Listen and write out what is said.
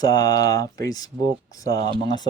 Sa Facebook, sa mga.